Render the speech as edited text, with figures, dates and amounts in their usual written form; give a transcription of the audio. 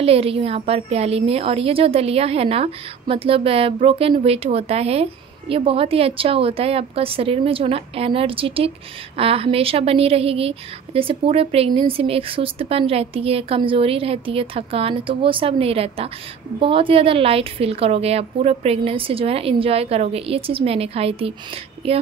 ले रही हूँ यहाँ पर प्याली में। और ये जो दलिया है ना, मतलब ब्रोकन व्हीट होता है, ये बहुत ही अच्छा होता है। आपका शरीर में जो ना एनर्जेटिक हमेशा बनी रहेगी। जैसे पूरे प्रेगनेंसी में एक सुस्तपन रहती है, कमज़ोरी रहती है, थकान, तो वो सब नहीं रहता। बहुत ज़्यादा लाइट फील करोगे आप, पूरा प्रेगनेंसी जो है ना इंजॉय करोगे। ये चीज़ मैंने खाई थी। ये।